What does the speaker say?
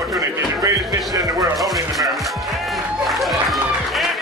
Opportunity, the greatest nation in the world, only in America.